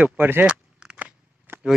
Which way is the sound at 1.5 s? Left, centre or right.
Right.